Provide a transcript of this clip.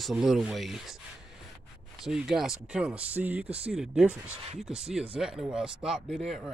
A little ways, so you guys can kind of see. You can see the difference. You can see exactly where I stopped it at right.